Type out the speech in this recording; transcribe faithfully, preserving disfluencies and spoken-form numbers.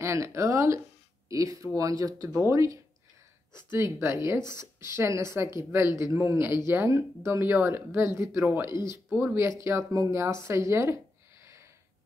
En öl ifrån Göteborg. Stigbergets känner säkert väldigt många igen. De gör väldigt bra I P or, vet jag att många säger.